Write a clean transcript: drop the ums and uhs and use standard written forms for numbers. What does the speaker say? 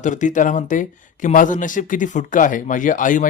तर ती त्याला म्हणते की माझं नशीब किती फुटकं आहे, माझी आई.